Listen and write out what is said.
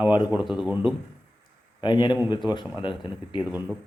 Award കൊടുത്തത് കൊണ്ടും കഴിഞ്ഞതിന് മുമ്പത്തെ വർഷം അദ്ദേഹത്തിന് കിട്ടിയത് കൊണ്ടും.